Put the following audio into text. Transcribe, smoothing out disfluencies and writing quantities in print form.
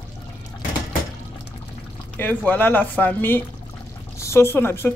Et voilà la famille, soso na biso.